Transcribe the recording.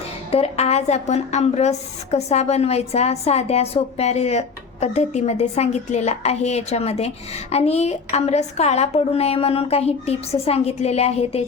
तर आज आपण आमरस कसा बनवायचा साध्या सोप्या पद्धतीमध्ये सांगितलेला आहे याच्यामध्ये, आणि आमरस काळा पडू नये म्हणून काही टिप्स सांगितलेले आहेत.